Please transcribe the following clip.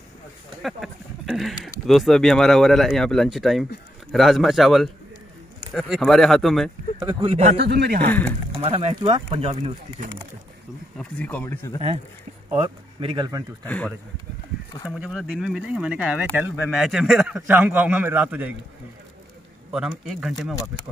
तो दोस्तों अभी हमारा हो रहा है यहाँ पे लंच टाइम, राजमा चावल हमारे हाथों में। बात तो सुन मेरी, हाँ हमारा मैच हुआ पंजाब यूनिवर्सिटी से। किसी कॉमेडी से हैं, और मेरी गर्लफ्रेंड थी उस टाइम कॉलेज में, उसने मुझे बोला दिन में मिलेंगे, मैंने कहा अबे चल मैच है मेरा, शाम को आऊँगा, मेरी रात हो जाएगी। और हम 1 घंटे में वापस।